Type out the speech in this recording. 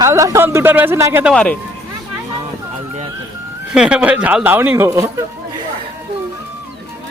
ঝাল দাও, তখন দুটোর বেশি না খেতে পারে। ঝাল দাওনি গো।